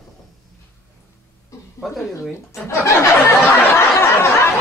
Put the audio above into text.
What are you doing?